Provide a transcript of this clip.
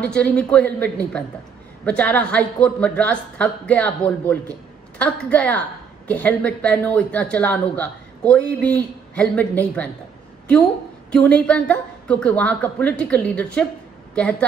पौंडीचेरी में कोई हेलमेट नहीं पहनता। बेचारा हाई कोर्ट मद्रास थक गया बोल बोल के, थक गया कि हेलमेट पहनो इतना चालान होगा, कोई भी हेलमेट नहीं पहनता। क्यों नहीं पहनता? क्योंकि वहां का पॉलिटिकल लीडरशिप कहता।